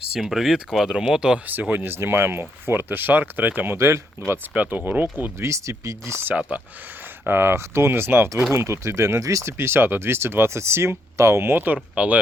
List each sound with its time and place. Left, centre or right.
0.1 s speech: centre
1.5 s speech: right
3.8 s speech: right
4.5 s speech: right
5.4 s speech: right
7.3 s speech: right